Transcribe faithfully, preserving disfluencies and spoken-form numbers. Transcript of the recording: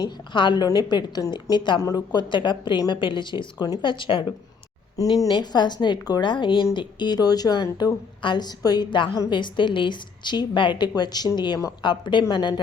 హాల్లోనే పెడుతుంది. మీ తమ్ముడు కొత్తగా ప్రేమ పెళ్లి చేసుకొని వచ్చాడు. నిన్నే ఫస్ట్ నైట్ కూడా అయ్యింది ఈరోజు అంటూ అలసిపోయి దాహం వేస్తే లేచి బయటకు వచ్చింది ఏమో, అప్పుడే మనం.